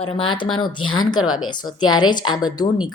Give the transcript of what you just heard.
પરમાત્માનું ધ્યાન કરવા બેસો ત્યારે જ આ બધું.